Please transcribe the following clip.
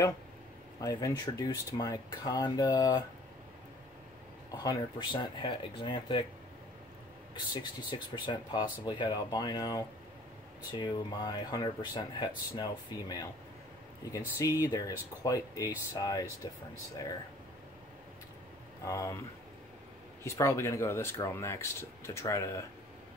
I have introduced my Conda 100% het axanthic, 66% possibly het albino, to my 100% het snow female. You can see there is quite a size difference there. He's probably going to go to this girl next to try to